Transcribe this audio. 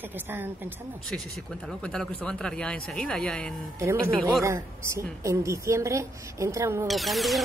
Que están pensando. Sí, cuéntalo, cuéntalo, que esto va a entrar ya enseguida, ya en Tenemos en vigor. Novedad, sí. En diciembre entra un nuevo cambio.